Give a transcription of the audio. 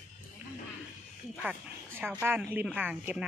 ผักชาวบ้านริมอ่างเก็บน้ำ